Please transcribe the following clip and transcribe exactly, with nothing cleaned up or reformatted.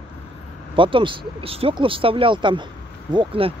Потом стекла вставлял там в окна.